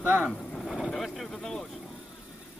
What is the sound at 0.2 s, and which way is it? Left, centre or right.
Vehicle, centre.